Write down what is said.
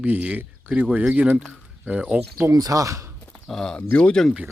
그리고 여기는 옥봉사 묘정비가.